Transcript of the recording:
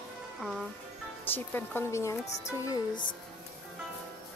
Cheap and convenient to use.